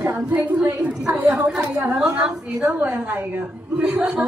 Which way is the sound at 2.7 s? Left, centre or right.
Right.